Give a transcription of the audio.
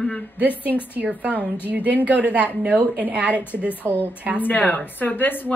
This syncs to your phone. Do you then go to that note and add it to this whole task board? No. So this